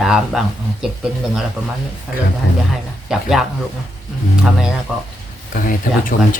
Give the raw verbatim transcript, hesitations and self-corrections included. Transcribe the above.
สามบ้างเจ็ดเป็นหนึ่งอะไรประมาณนี้แล้วท่านจะให้นะจับยากนะลูกนะอืมทำไมนะก็ ก็ให้ท่านผู้ชม